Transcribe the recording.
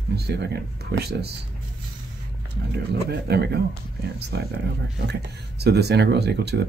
Let me see if I can push this under a little bit. There we go. And slide that over. Okay, so this integral is equal to the